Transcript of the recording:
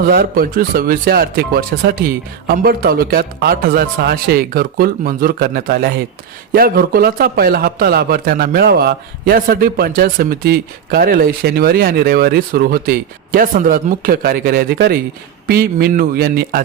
2025-26 या आर्थिक वर्षासाठी अंबड तालुक्यात 8600 घरकुल मंजूर करण्यात आले आहेत. या घरकुलाचा पहिला हप्ता लाभार्थ्यांना मिळावा यासाठी पंचायत समिती कार्यालय शनिवारी आणि रविवारी सुरू होते. या संदर्भात मुख्य कार्यकारी अधिकारी पी मिन्नू यांनी.